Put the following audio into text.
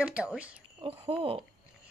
ওহো।